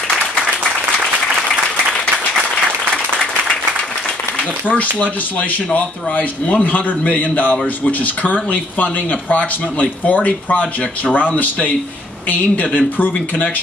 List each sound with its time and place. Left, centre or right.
4.4 s speech: left